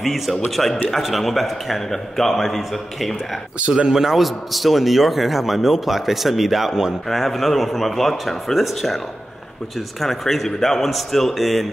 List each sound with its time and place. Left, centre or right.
0.0 s a man's voice: centre
3.5 s speech: right
3.8 s a man's voice: centre
7.1 s a man's voice: centre